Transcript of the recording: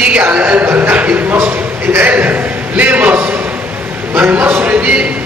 يجي على قلبك ناحية مصر ادعي لها. ليه مصر؟ ما هي مصر دي.